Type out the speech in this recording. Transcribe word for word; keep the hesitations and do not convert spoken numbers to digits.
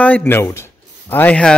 Side note, I have